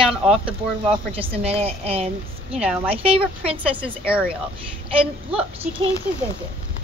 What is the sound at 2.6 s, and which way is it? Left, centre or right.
A woman's voice, centre.